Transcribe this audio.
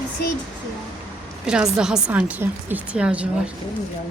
Bilseydik ya. Biraz daha sanki ihtiyacı var. Oğlum.